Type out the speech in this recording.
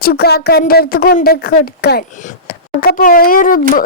ചുക്കാക്കന്റെ അടുത്ത് കൊണ്ടു കൊടുക്കാൻ. ഒക്കെ പോയി.